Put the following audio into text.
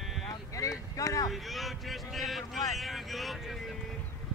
Get in, go now. Go, Tristan. There we go.